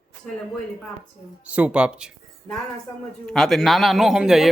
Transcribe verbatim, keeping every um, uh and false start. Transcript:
છેલ્લે બોલી પાપ છે. શું પાપ છે? નાના સમજવું. હા, તે નાના નો સમજાય.